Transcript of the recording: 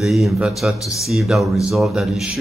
The inverter to see if that will resolve that issue.